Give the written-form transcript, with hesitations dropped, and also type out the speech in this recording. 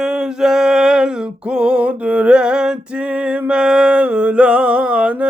Güzel kudreti Mevla'nın.